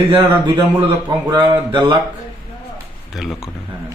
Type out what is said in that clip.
এই জেনারেটর দুইটার মূল্য তো কম করে 1.5 লাখ। 1.5 লক্ষ টাকা। হ্যাঁ।